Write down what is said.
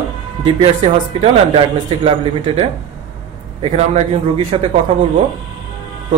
DPRC hospital and diagnostic lab লিমিটেডে। এখানে আমরা একজন রোগীর সাথে কথা বলবো।